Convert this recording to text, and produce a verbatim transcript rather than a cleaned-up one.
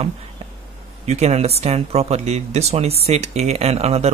You can understand properly. This one is set A and another.